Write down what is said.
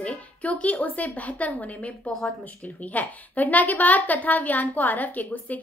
क्योंकि उसे बेहतर होने में बहुत मुश्किल हुई है। घटना के बाद कथा वियान को आरव के गुस्से।